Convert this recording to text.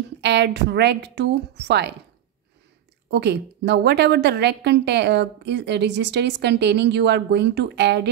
Add reg to file. Okay, now whatever the reg register is containing, you are going to add